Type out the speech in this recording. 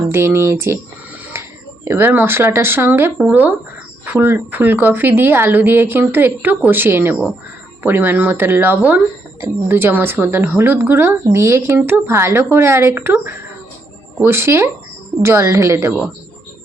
দিয়ে নিয়েছি। এবার মশলাটার সঙ্গে পুরো ফুলকপি দিয়ে আলু দিয়ে কিন্তু একটু কষিয়ে নেব। পরিমাণ মতন লবণ, 2 চামচ মতন হলুদ গুঁড়ো দিয়ে কিন্তু ভালো করে আর একটু কষিয়ে জল ঢেলে দেব।